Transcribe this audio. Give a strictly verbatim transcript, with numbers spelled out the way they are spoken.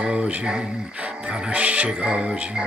Godzin, dwanaście godzin.